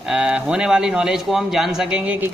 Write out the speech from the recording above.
होने वाली नॉलेज को हम जान सकेंगे कि।